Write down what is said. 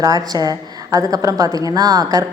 திராட்சை, அதுக்கப்புறம் பார்த்திங்கன்னா.